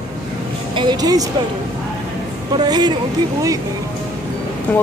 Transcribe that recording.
And they taste better. But I hate it when people eat me. Well,